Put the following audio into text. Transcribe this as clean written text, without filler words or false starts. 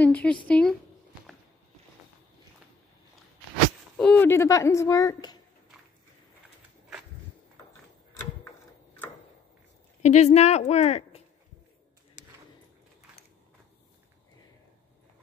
Interesting. Ooh, do the buttons work? It does not work.